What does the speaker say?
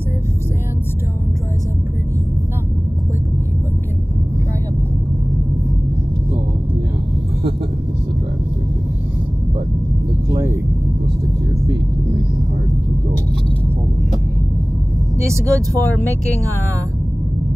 If sandstone dries up pretty, not quickly, but can dry up quickly. Oh, yeah. This is a dry quickly. But the clay will stick to your feet and make it hard to go forward. This good for making a.